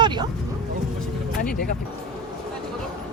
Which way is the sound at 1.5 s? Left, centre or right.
Left.